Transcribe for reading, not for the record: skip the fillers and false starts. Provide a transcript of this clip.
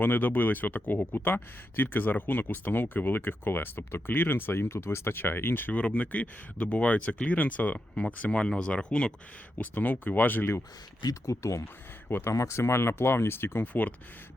Вони добились отакого кута тільки за рахунок установки великих колес. Тобто кліренса їм тут вистачає. Інші виробники добиваються кліренса максимального за рахунок установки важелів під кутом. От, а максимальна плавність і комфорт.